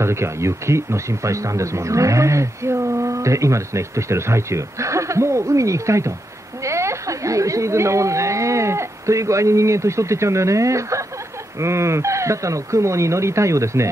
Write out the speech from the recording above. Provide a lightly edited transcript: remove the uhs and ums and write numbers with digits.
た時は雪の心配したんですもんね。そうですよ。で、今ですね、ヒットしてる最中、もう海に行きたいと。ねえ、早いですね。シーズンだもんね。という具合に人間年取ってっちゃうんだよね。うん。だって雲に乗りたいをですね。